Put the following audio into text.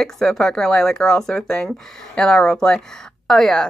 So Parker and Lilac are also a thing in our roleplay. Oh yeah.